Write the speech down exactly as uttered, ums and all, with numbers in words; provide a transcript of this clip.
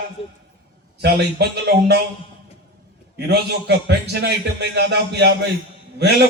చాలా ఇబ్బందుల్లో ఉన్నాం. ఈరోజు ఒక పెన్షన్ ఐటమ్ మీద దాదాపు యాభై వేల.